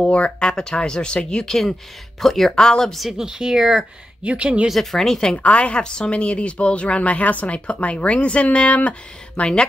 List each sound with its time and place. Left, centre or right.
0.0 s speech: centre
3.1 s a woman's voice: centre
4.2 s speech: right
4.9 s speech: centre
5.3 s speech: left